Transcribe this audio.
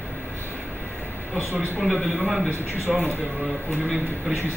Posso rispondere a delle domande se ci sono, per ovviamente precisare.